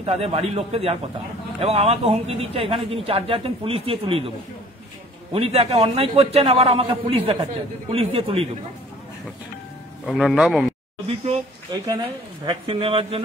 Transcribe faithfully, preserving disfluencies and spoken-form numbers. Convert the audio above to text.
তাদের বাড়ির লোককে দেওয়ার কথা, এবং আমাকে হুমকি দিচ্ছে এখানে যিনি চার্জে আছেন পুলিশ দিয়ে তুলিয়ে দেবো। উনি তো একে অন্যায় করছেন, আবার আমাকে পুলিশ দেখাচ্ছেন, পুলিশ দিয়ে তুলিয়ে দেবো। আপনার নাম? অভিযোগ এখানে ভ্যাকসিন নেওয়ার জন্য।